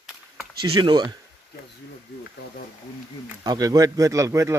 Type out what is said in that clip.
Sisi no. Okay, go ahead, go ahead, lal, go ahead, lal.